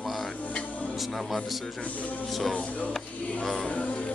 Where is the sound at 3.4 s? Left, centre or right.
Centre.